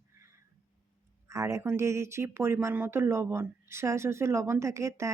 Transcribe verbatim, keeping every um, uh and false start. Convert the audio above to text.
আর এখন দিয়ে দিচ্ছি পরিমাণ মতো লবণ। সয়া সসে লবণ থাকে, তাই।